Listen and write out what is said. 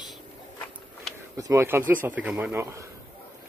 With my clumsiness, I think I might not.